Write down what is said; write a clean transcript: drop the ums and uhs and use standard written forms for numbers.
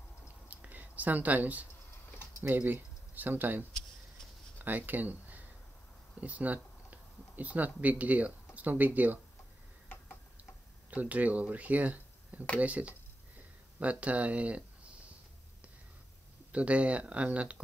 Sometimes, maybe, sometime I can, it's not big deal, it's no big deal to drill over here and place it, but today I'm not.